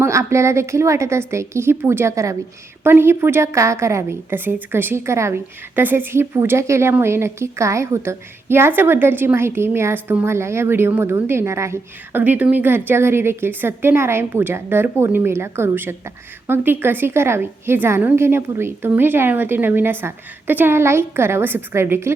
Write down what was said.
मग आपल्याला देखील वाटत असते की ही पूजा करावी, पण ही पूजा का करावी, तसेच कशी करावी, तसेच ही पूजा केल्यामुळे नक्की काय होतं, याचबद्दलची माहिती मी आज तुम्हाला या व्हिडिओमधून देणार आहे. अगदी तुम्ही घरच्या घरी देखील सत्यनारायण पूजा दर पौर्णिमेला करू शकता. मग ती कशी करावी हे जाणून घेण्यापूर्वी तुम्ही चॅनलवरती नवीन असाल तर चॅनल लाईक करा व सबस्क्राईब देखील.